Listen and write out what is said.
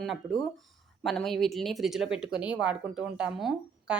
ఉన్నప్పుడు మనము వీటిని ఫ్రిడ్జ్లో పెట్టుకొని వాడుకుంటూ ఉంటాము.